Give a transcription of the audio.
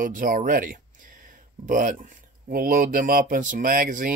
Already. But we'll load them up in some magazines.